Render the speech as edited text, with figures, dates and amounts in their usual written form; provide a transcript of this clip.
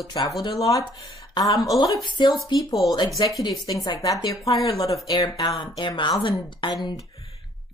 Traveled a lot. A lot of salespeople, executives, things like that, they acquire a lot of air miles and.